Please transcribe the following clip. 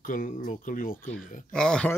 Local yokel, yeah. Oh,